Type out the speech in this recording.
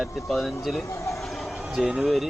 2015 ജനുവരി.